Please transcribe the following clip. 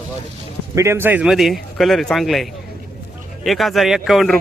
Medium साईजमध्ये colour चांगला आहे. 1051.